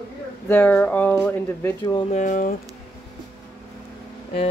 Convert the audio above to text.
They're all individual now.